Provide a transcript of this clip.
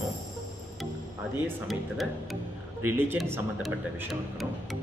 அதே சமயத்தில் ரிலிஜன் சம்மந்தப்பட்ட விஷயம் இருக்கணும்.